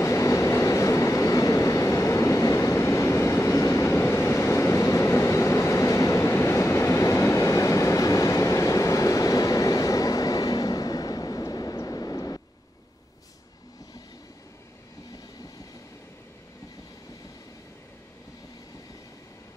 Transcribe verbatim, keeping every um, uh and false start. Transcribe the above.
(no speech)